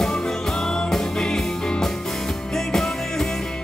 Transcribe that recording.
Along with me. They're gonna hit.